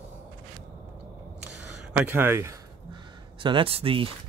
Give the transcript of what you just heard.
Okay, so that's the